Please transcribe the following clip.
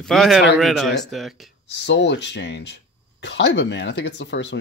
If I had a red eyes deck. Soul Exchange. Kaibaman. I think it's the first one.